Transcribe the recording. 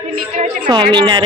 Swaminarayan.